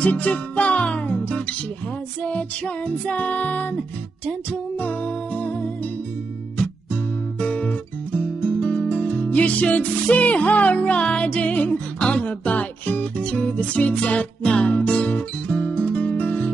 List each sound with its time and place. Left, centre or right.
0.0 s music: left
6.6 s guitar: left
14.7 s music: left